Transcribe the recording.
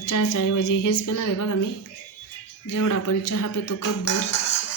चहाच्या ऐवजी हेच पिणार आहे बघा मी. जेवढा आपण चहा पितो कपभर.